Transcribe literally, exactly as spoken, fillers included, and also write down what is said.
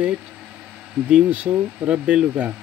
दिउँसो र बेलुका।